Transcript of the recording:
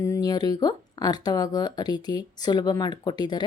ಅರ್ಥವಾಗೋ ರೀತಿ ಸುಲಭ ಮಾಡಿಕೊಟ್ಟಿದ್ದಾರೆ.